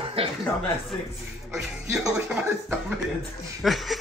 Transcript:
I'm at 6. Okay, yo, look at my stomach.